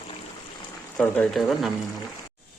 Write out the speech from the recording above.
তরকারিটা এবার নামিয়ে নেব।